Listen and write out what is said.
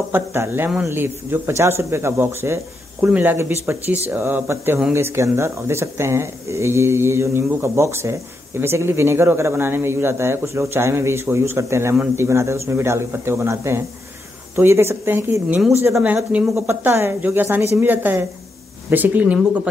पत्ता lemon leaf जो 50 रुपये का बॉक्स है, कुल मिला के 20-25 पत्ते होंगे इसके अंदर। और देख सकते हैं ये जो नींबू का बॉक्स है ये बेसिकली विनेगर वगैरह बनाने में यूज आता है। कुछ लोग चाय में भी इसको यूज़ करते हैं, लेमन टी बनाते हैं उसमें भी डाल के पत्ते को बनाते हैं। तो ये देख सकते हैं कि नींबू से ज़्यादा महंगा तो नींबू का पत्ता है जो कि आसानी से मिल जाता है। बेसिकली नींबू का।